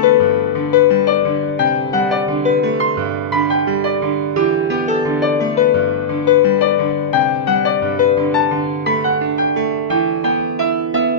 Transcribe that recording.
(no speech)